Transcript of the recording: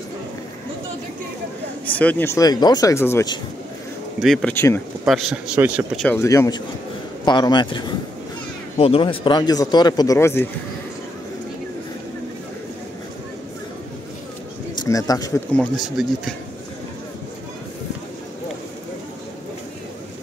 Сьогодні йшли як довше, як зазвичай. Дві причини. По-перше, швидше почав зйомочку пару метрів. По-друге, справді затори по дорозі. Не так швидко можна сюди дійти.